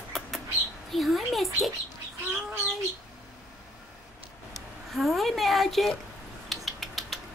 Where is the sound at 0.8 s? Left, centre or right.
Centre.